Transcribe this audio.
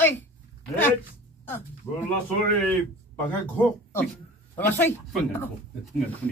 Ay. Next. Bulasoy pangagho. Oh, Bulasoy. Pangagho. Pangagho.